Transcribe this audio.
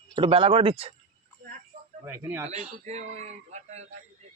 একটু বেলা করে দিচ্ছে। আমরা এখানে আছি।